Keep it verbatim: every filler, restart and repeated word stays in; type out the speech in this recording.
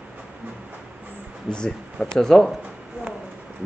Z 합쳐서.